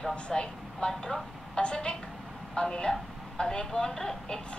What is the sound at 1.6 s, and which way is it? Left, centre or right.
A woman's voice, left.